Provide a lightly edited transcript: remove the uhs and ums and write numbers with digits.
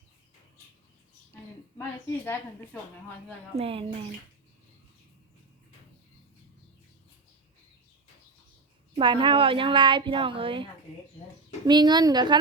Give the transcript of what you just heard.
อันบ้านเลขที่ได้เพิ่นไปส่งในฮอนเฮือนแล้ว แม่นแม่น บ้านเฮาเอายังลายพี่น้องเอ้ย มีเงินก็คัน